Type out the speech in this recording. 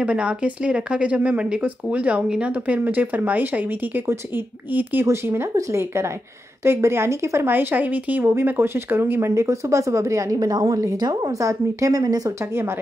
बना के इसलिए रखा कि जब मैं मंडे को स्कूल जाऊंगी ना तो फिर मुझे फरमाइश आई हुई थी कि कुछ ईद की खुशी में ना कुछ लेकर आएँ। तो एक बिरयानी की फरमाइश आई हुई थी, वो भी मैं कोशिश करूँगी मंडे को सुबह सुबह बिरयानी बनाऊँ और ले जाऊँ। और साथ मीठे में मैंने सोचा कि हमारा।